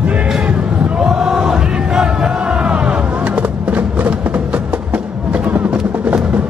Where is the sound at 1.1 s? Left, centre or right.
Centre.